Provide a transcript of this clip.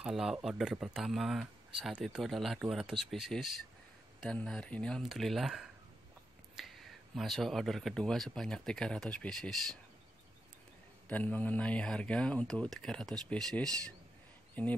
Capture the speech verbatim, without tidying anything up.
Kalau order pertama saat itu adalah dua ratus pieces, dan hari ini alhamdulillah masuk order kedua sebanyak tiga ratus pieces. Dan mengenai harga untuk tiga ratus pieces ini.